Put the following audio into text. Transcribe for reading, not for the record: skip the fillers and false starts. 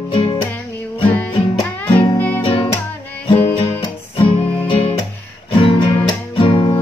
Tell me why I never wanna hear you say I.